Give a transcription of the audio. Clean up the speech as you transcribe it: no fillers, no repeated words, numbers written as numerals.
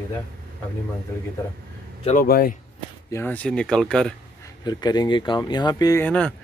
सीधा अपनी मंजिल की तरफ। चलो भाई यहाँ से निकल कर फिर करेंगे काम। यहाँ पे है ना।